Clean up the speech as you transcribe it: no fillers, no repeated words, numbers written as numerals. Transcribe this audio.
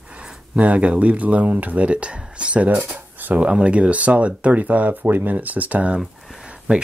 Now I got to leave it alone to let it set up. So I'm going to give it a solid 35-40 minutes this time. Make